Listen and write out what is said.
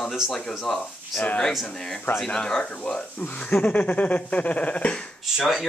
This light goes off. So Greg's in there. Is he in the dark or what? Shut your